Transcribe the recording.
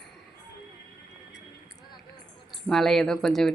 மழை ஏதோ கொஞ்சம்.